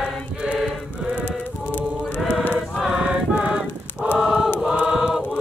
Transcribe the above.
Glemme fugletrækken over.